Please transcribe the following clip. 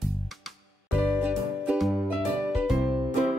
(no speech)